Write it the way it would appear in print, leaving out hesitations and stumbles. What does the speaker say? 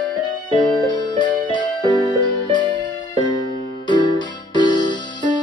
(no speech)